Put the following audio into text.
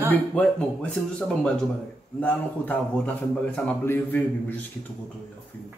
Epi, wè, bon, wè si m di w sa, ban m pral di w yon bagay. M ta al yon kote avè w, ta fè m bagay sa, m ap leve epi m jis kite w kote w ye a, fini.